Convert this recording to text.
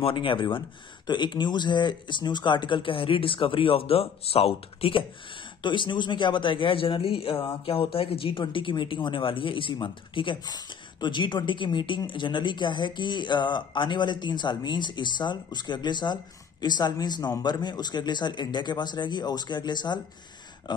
Morning everyone. तो एक news है, इस न्यूज़ का आर्टिकल क्या है, rediscovery of the south. ठीक है, तो इस न्यूज़ में क्या बताया गया है, जनरली क्या होता है कि G20 की मीटिंग होने वाली है इसी मंथ। ठीक है, तो G20 की मीटिंग जनरली क्या है कि आने वाले 3 साल मीन्स इस साल, उसके अगले साल, इस साल मीन्स नवंबर में, उसके अगले साल इंडिया के पास रहेगी और उसके अगले साल